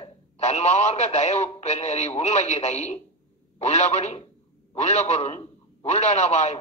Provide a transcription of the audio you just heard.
சன்மார்க்க தயவு பெருநெறி உண்மையினை உள்ளபடி உள்ள பொருள் உள்ளனவாய்.